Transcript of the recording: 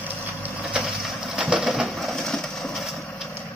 (no speech)